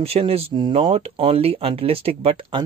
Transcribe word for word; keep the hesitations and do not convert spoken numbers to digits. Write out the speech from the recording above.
Is not only unrealistic but.